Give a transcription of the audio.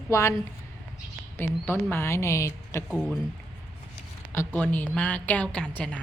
วัน เป็นต้นไม้ในตระกูลอโกนีมาแก้วกาญจนา